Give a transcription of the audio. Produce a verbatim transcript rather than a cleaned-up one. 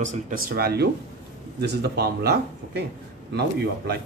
Test value. This is the formula. Okay, now you apply.